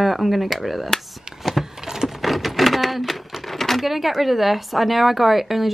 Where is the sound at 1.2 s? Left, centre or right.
Centre.